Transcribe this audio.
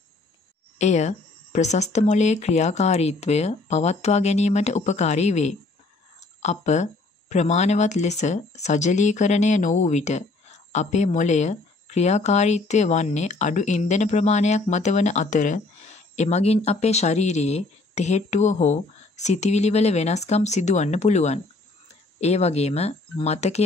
එය ප්‍රශස්ත මොළයේ ක්‍රියාකාරීත්වය පවත්වා ගැනීමට උපකාරී වේ. අප ප්‍රමාණවත් ලෙස සජලීකරණය නොවූ විට අපේ මොළය ක්‍රියාකාරීත්වය වන්නේ අඩු ඉන්ධන ප්‍රමාණයක් මත වන අතර එමගින් අපේ ශරීරයේ තෙහෙට්ටුව හෝ සිතිවිලිවල වෙනස්කම් සිදුවන්න පුළුවන්. ඒ වගේම මතකය.